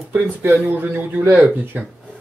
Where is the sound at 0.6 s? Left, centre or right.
Right.